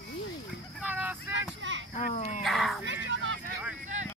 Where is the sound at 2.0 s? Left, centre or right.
Left.